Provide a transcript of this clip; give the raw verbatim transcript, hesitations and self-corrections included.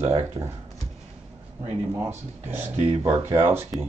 Actor. Randy Moss's dad. Steve Bartkowski.